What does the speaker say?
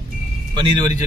पनीर वाली।